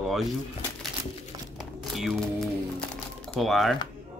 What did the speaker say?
Relógio e o colar.